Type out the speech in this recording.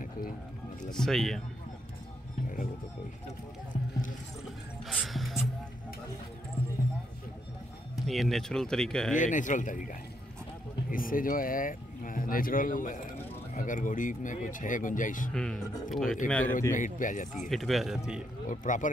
कोई मतलब सही है। मेरे को तो कोई। ये नेचुरल तरीका है। ये नेचुरल तरीका है। इससे जो है नेचुरल अगर घोड़ी में कुछ है गुंजाइश तो एक दो रोज में हिट पे आ जाती है। हिट पे आ जाती है। और प्रॉपर।